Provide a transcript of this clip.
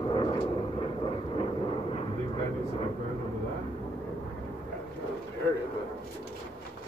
You think that needs to be burned over that? Area, but.